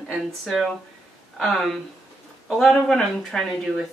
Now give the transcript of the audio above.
And so a lot of what I'm trying to do with